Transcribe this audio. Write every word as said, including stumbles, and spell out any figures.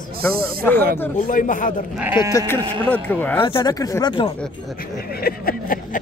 ما حاضر. والله ما حاضر. تكرش بلا ضلوع. أنا كرش بلا ضلوع.